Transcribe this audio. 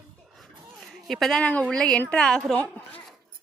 இப்போ தான் நாங்கள் உள்ளே என்ட்ரு ஆகுறோம்.